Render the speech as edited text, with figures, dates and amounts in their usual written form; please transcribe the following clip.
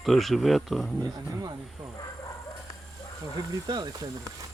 Хто живе, то не знаю. А нема нікого. Вже б літали, Федорович.